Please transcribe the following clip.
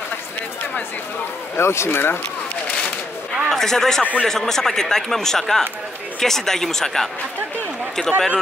Ταξιδέψετε μαζί του. Όχι σήμερα. Αυτές εδώ οι σακούλες έχουν μέσα πακετάκι με μουσακά και συνταγή μουσακά. Αυτό τι είναι; Και το παίρνουν.